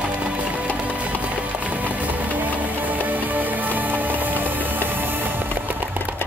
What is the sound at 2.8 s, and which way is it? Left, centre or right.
Music, right.